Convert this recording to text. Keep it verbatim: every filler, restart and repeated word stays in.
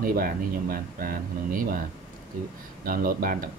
នេះបាទនេះខ្ញុំបានប្រើក្នុងនេះបាទគឺ download បានទាំង